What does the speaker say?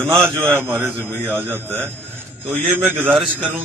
गुनाह जो है हमारे ज़िम्मे आ जाता है। तो ये मैं गुजारिश करूँ।